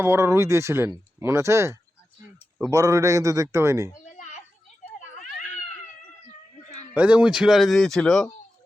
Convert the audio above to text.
বড় রুই দিয়েছিলেন, মনে আছে? ওই বড় রুইটা কিন্তু দেখতে পাইনি। ওই যে উই ছিল দিয়েছিল।